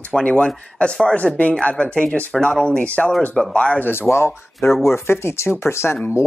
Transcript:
21. As far as it being advantageous for not only sellers but buyers as well, there were 52% more